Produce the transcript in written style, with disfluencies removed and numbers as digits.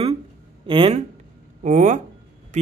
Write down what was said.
MNOP।